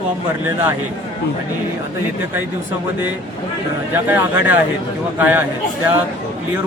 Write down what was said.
Form भरलेला आहे आणि आता येत्या काही दिवसामध्ये ज्या काही आघाड्या आहेत किंवा काय आहेत त्या क्लिअर.